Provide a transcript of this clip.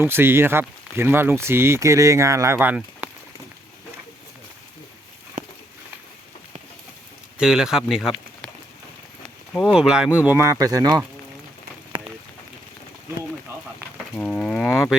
ลุงศรีนะครับ เห็นว่าลุงศรีเกเรงานหลายวัน เจอแล้วครับนี่ครับ โอ้ ลายมือบ่มาไปใส่เนาะ ไปดูให้เขาครับ อ๋อ ไป